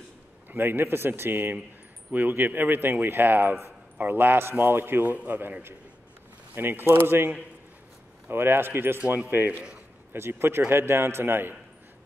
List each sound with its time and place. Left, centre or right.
0.5 s speech: right
5.1 s speech: right
6.5 s speech: right
8.3 s speech: right
9.5 s speech: right
10.1 s speech: right